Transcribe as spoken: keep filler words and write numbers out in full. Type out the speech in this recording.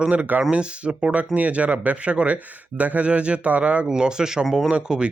ধরনের garments product নিয়ে যারা ব্যবসা করে, দেখা যায় যে তারা লসের সম্ভাবনা খুবই।